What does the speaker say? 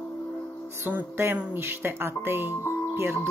Suntem niște atei pierduți.